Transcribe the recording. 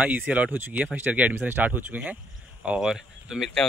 EC allot हो चुकी है, फर्स्ट ईयर के एडमिशन स्टार्ट हो चुके हैं। और तो मिलते हैं।